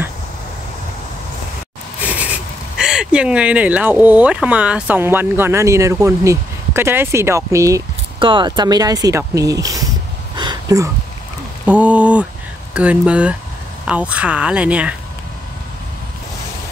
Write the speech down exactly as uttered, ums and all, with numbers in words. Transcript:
ยังไงไหนเราโอ้ยทำมาสองวันก่อนหน้านี้นะทุกคนนี่ก็จะได้สี่ดอกนี้ก็จะไม่ได้สี่ดอกนี้ ดู โอ้เกินเบอร์เอาขาอะไรเนี่ย